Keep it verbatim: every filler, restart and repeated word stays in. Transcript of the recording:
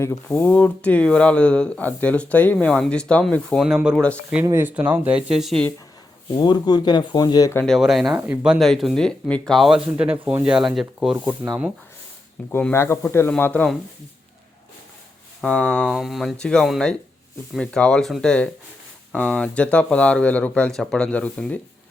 మీకు పూర్తి వివరాలు అది తెలుస్తాయి, మేము అందిస్తాం. మీకు ఫోన్ నెంబర్ కూడా స్క్రీన్ మీద ఇస్తున్నాం. దయచేసి ఊరికూరికనే ఫోన్ చేయకండి, ఎవరైనా ఇబ్బంది అవుతుంది. మీకు కావాల్సి ఉంటేనే ఫోన్ చేయాలని చెప్పి కోరుకుంటున్నాము. ఇంకో మేక పొట్టేళ్ళు మాత్రం మంచిగా ఉన్నాయి. మీకు కావాల్సి ఉంటే జత పదహారు వేల రూపాయలు చెప్పడం జరుగుతుంది.